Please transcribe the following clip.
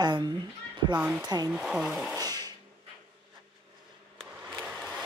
plantain porridge.